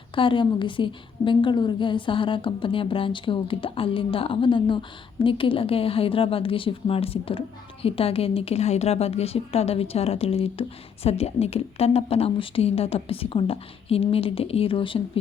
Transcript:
ಕಾರ್ಯ ಮುಗಿಸಿ ಬೆಂಗಳೂರಿಗೆ ಸಹಾರಾ ಕಂಪನಿಯ ಬ್ರಾಂಚ್ಗೆ ಹೋಗಿದ್ದ. ಅಲ್ಲಿಂದ ಅವನನ್ನು ನಿಖಿಲ್ಗೆ ಹೈದರಾಬಾದ್ಗೆ ಶಿಫ್ಟ್ ಮಾಡಿಸಿದ್ದರು. ಹಿತಾಗೆ ನಿಖಿಲ್ ಹೈದರಾಬಾದ್ಗೆ ಶಿಫ್ಟ್ ಆದ ವಿಚಾರ ತಿಳಿದಿತ್ತು. ಸದ್ಯ ನಿಖಿಲ್ ತನ್ನಪ್ಪನ ಮುಷ್ಟಿಯಿಂದ ತಪ್ಪಿಸಿಕೊಂಡ. ಇನ್ಮೇಲಿದೆ ಈ ರೋಷನ್.